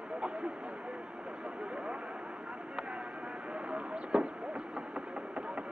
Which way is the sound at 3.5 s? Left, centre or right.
Right.